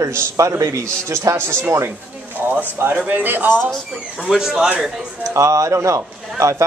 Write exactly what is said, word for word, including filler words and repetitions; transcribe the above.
Spider babies just hatched this morning. All spider babies? They all From which spider? Uh, I don't know. I found.